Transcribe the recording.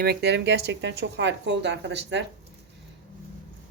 Yemeklerim gerçekten çok harika oldu arkadaşlar.